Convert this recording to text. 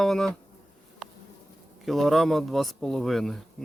Вона кілограма 2,5.